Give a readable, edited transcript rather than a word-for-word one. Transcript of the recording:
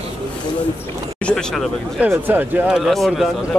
3-5 araba gidecek. Evet, sadece aile oradan.